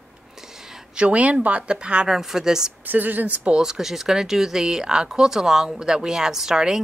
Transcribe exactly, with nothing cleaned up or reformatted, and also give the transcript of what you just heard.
Joanne bought the pattern for this Scissors and Spools because she's gonna do the uh, quilt along that we have starting.